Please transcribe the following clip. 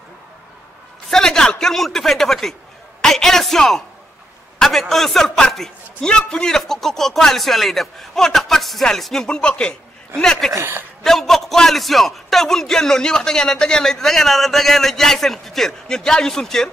Sénégal kenn mënut fay defati ay élection avec un seul parti, ñëpp ñuy def coalition lay def. Moo tax Parti socialiste ñun buñ bokkee nekk ci dem bokk coalition tey buñ génnoon ñuy wax da ngeen a jaay seen cër, ñun jaay ñu suñ cër.